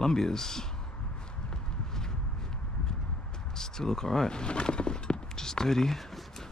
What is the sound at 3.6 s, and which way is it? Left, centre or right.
Speech, centre.